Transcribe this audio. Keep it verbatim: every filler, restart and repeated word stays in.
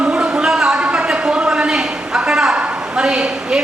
మూడు కులాల ఆధిపత్య పోరు వల్లనే అక్కడ మరి ఏ.